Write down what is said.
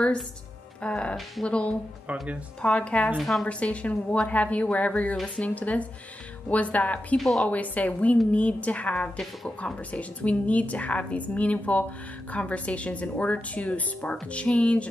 First little podcast, conversation, what have you, wherever you're listening to this, was that people always say we need to have difficult conversations. We need to have these meaningful conversations in order to spark change,